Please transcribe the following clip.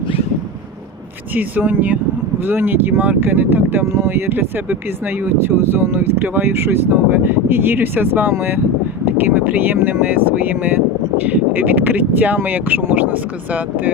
В цій зоні, в зоні Дімарки не так давно. Я для себе пізнаю цю зону, відкриваю щось нове і ділюся з вами такими приємними своїми відкриттями, якщо можна сказати.